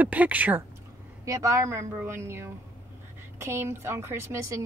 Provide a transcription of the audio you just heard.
The picture. Yep, I remember when you came on Christmas and